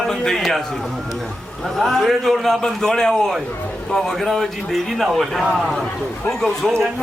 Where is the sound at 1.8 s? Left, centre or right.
Centre.